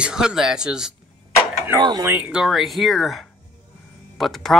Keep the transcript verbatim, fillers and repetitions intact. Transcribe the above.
Hood latches normally go right here, but the problem